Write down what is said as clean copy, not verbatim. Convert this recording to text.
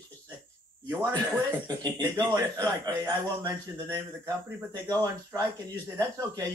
You say, you want to quit? They go on strike. I won't mention the name of the company, but they go on strike, and you say, that's okay.